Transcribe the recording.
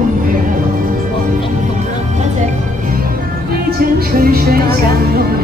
多謝。一江春水向。